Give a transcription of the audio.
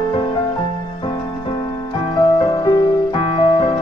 (no speech)